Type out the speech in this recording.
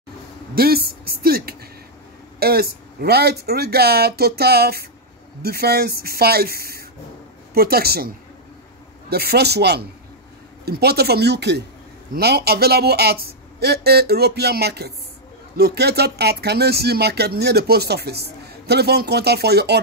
This stick is Right Regard Total Defense 5 Protection, the fresh one, imported from UK, now available at AA European Markets, located at Kaneshie Market near the post office. Telephone contact for your order.